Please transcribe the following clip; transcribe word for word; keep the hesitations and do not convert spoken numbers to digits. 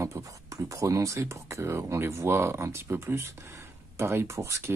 Un peu plus prononcés pour qu'on les voit un petit peu plus. Pareil pour ce qui est